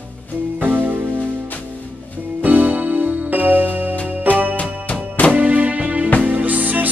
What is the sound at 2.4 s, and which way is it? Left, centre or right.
Music, right.